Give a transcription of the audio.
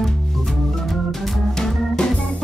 (no speech)